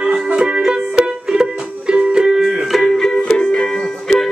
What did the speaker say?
I need a beer.